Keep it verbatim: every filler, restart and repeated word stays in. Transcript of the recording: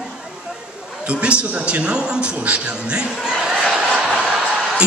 Du bist dir dat genau am Vorstellen, ne?